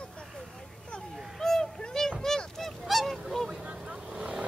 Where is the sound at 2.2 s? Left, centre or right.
Centre.